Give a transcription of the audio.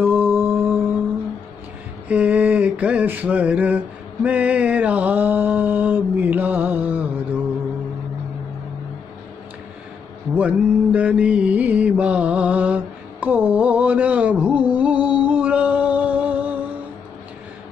दो, एक स्वर मेरा मिला दो. वंदनी माँ कौन भूला.